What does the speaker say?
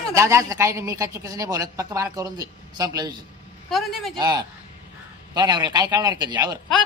जाऊ दे, असं काही नाही, मी काय चुकीचं नाही बोलत, फक्त मला करून दे, संपला विषय. करून दे म्हणजे. हा, तो नवऱ्याला काय कळणार तरी यावर. हा.